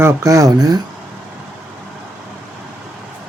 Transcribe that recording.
99 นะ